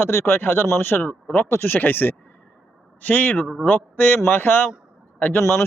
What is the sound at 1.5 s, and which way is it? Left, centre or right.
A man's voice, left.